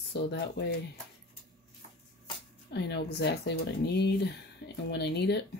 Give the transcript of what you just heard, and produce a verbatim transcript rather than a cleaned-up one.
So that way I know exactly what I need and when I need it.